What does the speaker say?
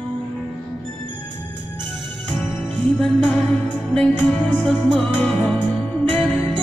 Khi ban mai đánh thức giấc mơ hồng đêm.